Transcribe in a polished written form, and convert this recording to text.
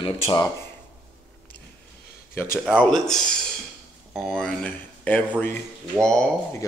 And up top, you got your outlets on every wall. You